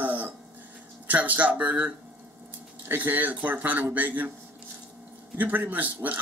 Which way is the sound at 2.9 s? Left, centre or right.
Right.